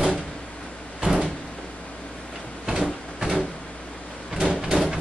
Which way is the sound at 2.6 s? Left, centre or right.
Centre.